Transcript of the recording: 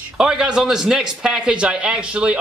Alright guys, on this next package, I actually